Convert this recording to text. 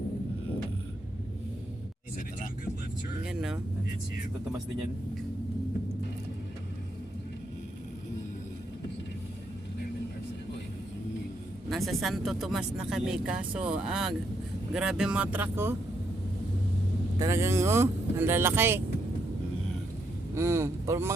Yan, no. Santo Tomas din yan. 11 hours na po eh. Nasa Santo Tomas na kami kaso, grabe mga truck oh. Talagang oh, ang lalaki. Por mga